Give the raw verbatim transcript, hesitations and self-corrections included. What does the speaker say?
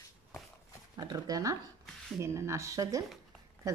አድርገናል። ይሄንን አሸግን።